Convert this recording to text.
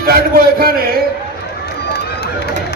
কাটবো এখানে।